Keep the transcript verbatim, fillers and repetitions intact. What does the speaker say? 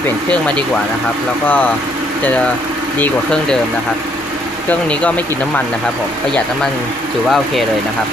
เปลี่ยนเครื่องมาดีกว่านะครับ แล้วก็จะดีกว่าเครื่องเดิมนะครับ เครื่องนี้ก็ไม่กินน้ำมันนะครับผมประหยัดน้ำมันถือว่าโอเคเลยนะครับ